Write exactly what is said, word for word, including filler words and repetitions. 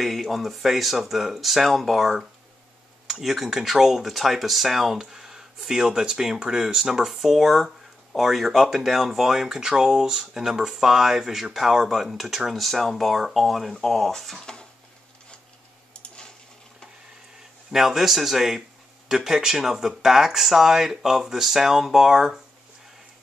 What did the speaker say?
On the face of the sound bar, you can control the type of sound field that's being produced. Number four are your up and down volume controls, and number five is your power button to turn the sound bar on and off. Now this is a depiction of the back side of the sound bar.